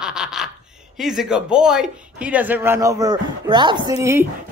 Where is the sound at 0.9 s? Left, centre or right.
Centre.